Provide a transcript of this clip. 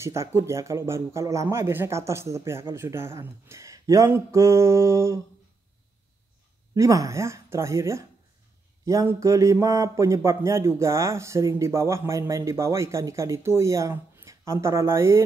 Takut ya kalau baru. Kalau lama biasanya ke atas tetap ya kalau sudah anu. Yang ke lima ya, terakhir ya. Yang kelima penyebabnya juga sering di bawah, main-main di bawah ikan-ikan itu yang antara lain.